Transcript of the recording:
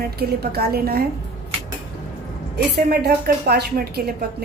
Minute के लिए पका लेना है। इसे मैं ढककर 5 मिनट के लिए पकने।